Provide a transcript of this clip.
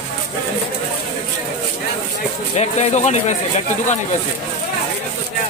ব্যাগটা এই দোকানে পেয়েছে, ব্যাগটা দোকানে পেয়েছে।